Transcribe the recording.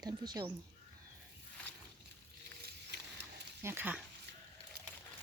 ท่านผู้ชม เนี่ยค่ะ